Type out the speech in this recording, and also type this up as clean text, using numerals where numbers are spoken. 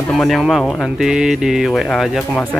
Teman yang mau nanti di WA aja ke Mas.